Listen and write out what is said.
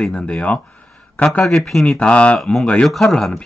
있는데요. 각각의 핀이 다 뭔가 역할을 하는.